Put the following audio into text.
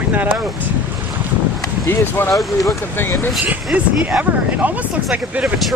That out. He is one ugly looking thing, isn't he? Is he ever? It almost looks like a bit of a